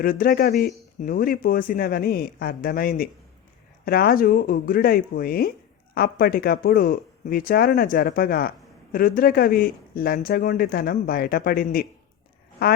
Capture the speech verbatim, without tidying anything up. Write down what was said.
రుద్రకవి నూరిపోసినవని అర్థమైంది. రాజు ఉగ్రుడైపోయి అప్పటికప్పుడు విచారణ జరపగా రుద్రకవి లంచగొండితనం బయటపడింది.